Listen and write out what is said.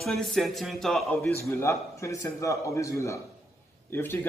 20 centimeter of this ruler, 20 centimeter of this ruler. If you